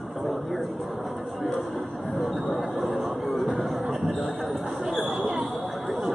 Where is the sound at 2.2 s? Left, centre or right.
Centre.